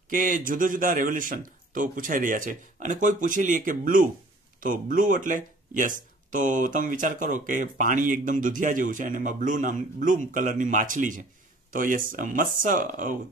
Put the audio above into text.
કે જુદા જુદા રેવોલ્યુશન તો પૂછાઈ રહ્યા છે. અને કોઈ પૂછી લઈએ કે બ્લુ, તો બ્લુ એટલે યસ, તો તમે વિચાર કરો કે પાણી એકદમ દુધિયા જેવું છે અને એમાં બ્લુ કલરની માછલી છે. તો યસ, મત્સ્ય.